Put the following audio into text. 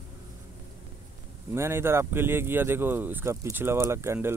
मैंने इधर आपके लिए किया, देखो इसका पिछला वाला कैंडल।